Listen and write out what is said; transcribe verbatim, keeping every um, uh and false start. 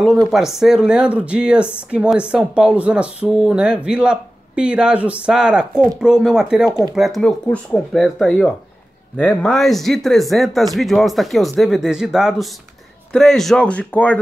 Alô, meu parceiro Leandro Dias, que mora em São Paulo, Zona Sul, né? Vila Pirajussara, comprou meu material completo, meu curso completo, tá aí, ó. Né? Mais de trezentas videoaulas, tá aqui, ó, os D V Ds de dados, três jogos de corda.